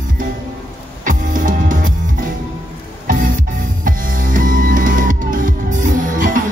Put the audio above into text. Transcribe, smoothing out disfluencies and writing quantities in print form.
(no speech)